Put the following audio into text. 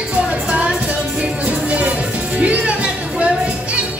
You're gonna find some people who live. You don't have to worry if